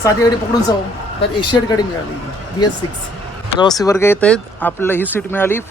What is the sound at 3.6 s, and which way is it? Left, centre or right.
Speech, centre.